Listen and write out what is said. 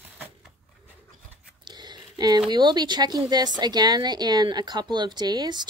And we will be checking this again in a couple of days.